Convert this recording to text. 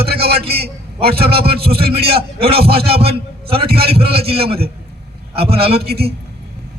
पत्रकं वाटली, व्हॉट्सअपला आपण सोशल मीडिया एवढा फास्ट आपण सर्व ठिकाणी फिरवला जिल्ह्यामध्ये. आपण आलोत किती?